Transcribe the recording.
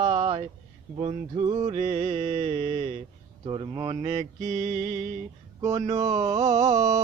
বন্ধুরে, তোর মনে কি কোনো।